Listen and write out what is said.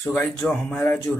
so guys जो हमारा जो